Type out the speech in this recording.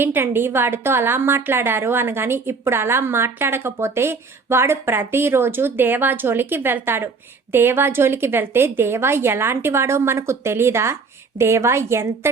ఏంటండి వాడితో అలా మాట్లాడారు అనగాని, ఇప్పుడు అలా మాట్లాడకపోతే వాడు ప్రతిరోజు దేవాజోలికి వెళ్తాడు. దేవాజోలికి వెళ్తే దేవా ఎలాంటి వాడో మనకు తెలీదా? దేవా ఎంత